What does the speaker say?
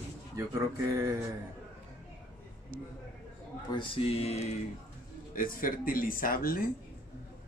Yo creo que, pues si es fertilizable.